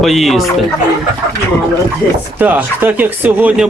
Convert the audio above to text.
Поїсти. Молодець. Так як сьогодні.